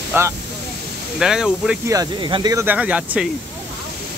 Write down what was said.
দেখা যায় উপরে কি আছে, এখান থেকে তো দেখা যাচ্ছেই।